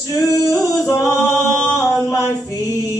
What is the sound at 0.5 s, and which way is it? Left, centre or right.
Singing, left.